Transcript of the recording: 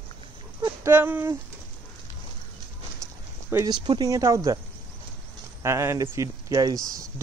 But we're just putting it out there. And if you guys